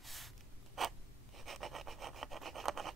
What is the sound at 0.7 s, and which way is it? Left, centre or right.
Rub, right.